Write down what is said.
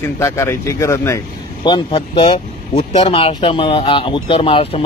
चिंता करायची गरज नाही. पण फक्त उत्तर महाराष्ट्र.